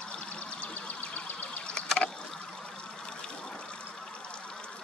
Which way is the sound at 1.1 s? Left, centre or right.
Left.